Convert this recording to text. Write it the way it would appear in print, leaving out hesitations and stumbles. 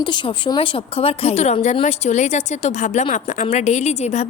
কিন্তু সবসময় সব খাবার খাই। তো রমজান মাস চলেই যাচ্ছে, তো ভাবলাম আমরা ডেইলি যেভাবে